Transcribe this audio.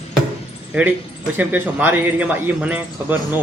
Ready? પછી એમ કહેશો મારી એરિયામાં, એ મને ખબર ન.